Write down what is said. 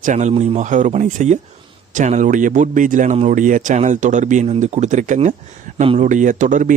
Channel மூலியமாக விற்பனை செய்ய சேனலுடைய போட் பேஜில் நம்மளுடைய சேனல் தொடர்பு எண் வந்து கொடுத்துருக்கங்க. நம்மளுடைய தொடர்பு.